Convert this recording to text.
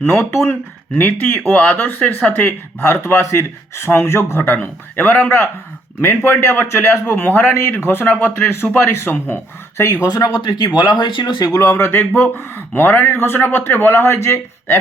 নতুন নীতি ও আদর্শের সাথে ভারতবাসীর সংযোগ ঘটানো। এবার আমরা মেন পয়েন্টে আবার চলে আসবো, মহারানীর ঘোষণাপত্রের সুপারিশসমূহ। সেই ঘোষণাপত্রে কি বলা হয়েছিল সেগুলো আমরা দেখব। মহারানীর ঘোষণাপত্রে বলা হয় যে